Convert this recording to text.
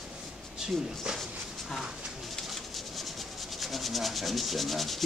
只有2、3年啊。那很省啊。